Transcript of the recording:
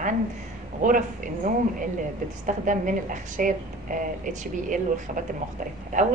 عن غرف النوم اللي بتستخدم من الأخشاب HPL والخامات المختلفة. الأول.